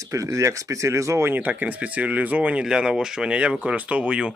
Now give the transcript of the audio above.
Як спеціалізовані, так і не спеціалізовані для навощування. Я використовую.